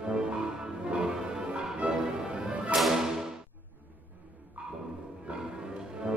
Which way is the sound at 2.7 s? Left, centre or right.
Centre.